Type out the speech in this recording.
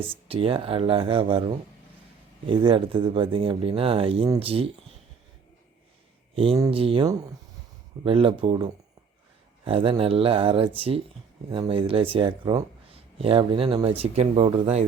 டேஸ்டியாக அழகாக வரும். இது அடுத்தது பார்த்திங்க அப்படின்னா இஞ்சியும் வெள்ளைப்பூடும் அதை நல்லா அரைச்சி நம்ம இதில் சேர்க்குறோம். ஏன் அப்படின்னா நம்ம சிக்கன் பவுட்ரு தான்.